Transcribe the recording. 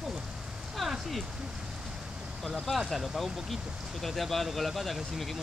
Poco. Ah, sí. Con la pata, lo apagó un poquito. Yo traté de apagarlo con la pata, casi me quemo.